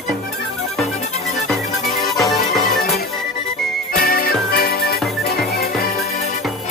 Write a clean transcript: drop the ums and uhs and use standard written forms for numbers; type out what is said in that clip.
(no speech)